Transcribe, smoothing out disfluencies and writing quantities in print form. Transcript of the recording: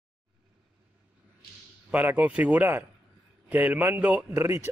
Para configurar que el mando Reach